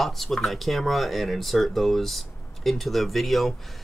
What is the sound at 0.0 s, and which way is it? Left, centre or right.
Speech, centre.